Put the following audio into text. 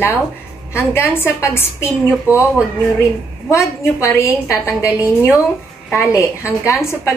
Hanggang sa pag-spin nyo po, wag nyo pa rin tatanggalin yung tali. Hanggang sa